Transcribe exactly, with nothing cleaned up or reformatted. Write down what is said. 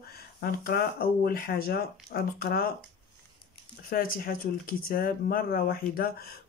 غنقرا أول حاجة غنقرا فاتحة الكتاب مرة واحدة.